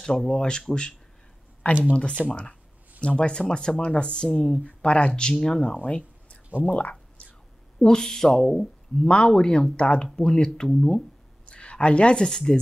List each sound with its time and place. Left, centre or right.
0.0 s speech: centre
1.6 s speech: left
2.2 s speech: centre
3.0 s speech: left
5.9 s a sound: left
6.6 s speech: left
7.8 s speech: centre
9.0 s speech: left
10.7 s speech: centre
11.4 s a sound: left
12.3 s speech: centre